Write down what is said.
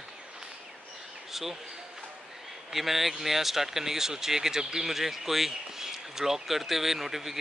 सो ये मैंने एक नया स्टार्ट करने की सोची है कि जब भी मुझे कोई व्लॉग करते हुए नोटिफिकेशन।